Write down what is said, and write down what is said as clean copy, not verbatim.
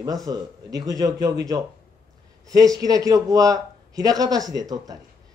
ます陸上競技場。正式な記録は枚方市で取ったり。